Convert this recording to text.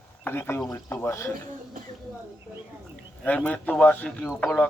তৃতীয় মৃত্যুবার্ষিকী। এই মৃত্যুবার্ষিকী উপলক্ষে।